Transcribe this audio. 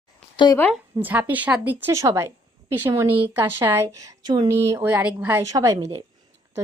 তো এবার ঝাঁপির স্বাদ দিচ্ছে সবাই, পিসিমণি, কাঁসাই, চূর্ণি, ওই আরেক ভাই, সবাই মিলে। তো।